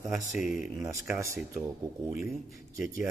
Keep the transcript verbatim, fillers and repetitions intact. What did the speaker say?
Φτάσει να σκάσει το κουκούλι και εκεί.